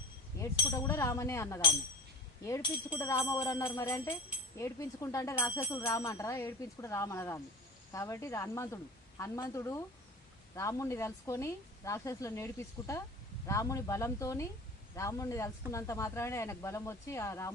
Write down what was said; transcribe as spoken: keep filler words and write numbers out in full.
ఏడ్చుకుంటా కూడా రామనే అన్నదాన్ని. ఏడిపించుకుంటా రామ ఎవరు అన్నారు మరి అంటే, ఏడిపించుకుంటా అంటే రాక్షసులు రామ అంటారా, ఏడిపించుకుంటా రామ అనరా అని. కాబట్టి హనుమంతుడు హనుమంతుడు రాముణ్ణి తలుసుకొని రాక్షసులను ఏడిపించుకుంటా రాముని బలంతోని రాముణ్ణి తలుసుకున్నంత మాత్రమే ఆయనకు బలం వచ్చి ఆ రాము.